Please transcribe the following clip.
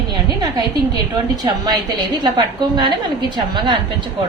అండి. నాకైతే ఇంకెటువంటి చెమ్మ అయితే లేదు. ఇట్లా పట్టుకోగానే మనకి చెమ్మగా అనిపించకూడదు.